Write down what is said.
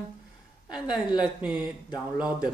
And then let me download the